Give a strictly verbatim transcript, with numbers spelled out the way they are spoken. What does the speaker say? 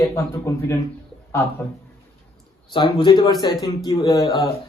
একমাত্র confident up হয়। So আমি বুঝাইতে পারছি, I think, কি।